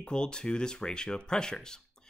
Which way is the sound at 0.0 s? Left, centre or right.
Left.